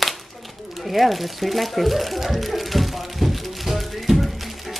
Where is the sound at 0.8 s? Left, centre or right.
Centre.